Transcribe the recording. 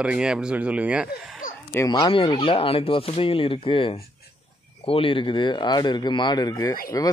அப்படின்னு சொல்லி சொல்லுவீங்க. எங்கள் மாமியார் வீட்டில் அனைத்து வசதிகளும் இருக்குது. கோழி இருக்குது, ஆடு இருக்குது, மாடு இருக்குது.